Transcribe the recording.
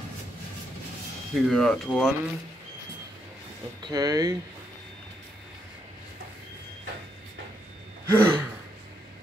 Here at 1. Okay.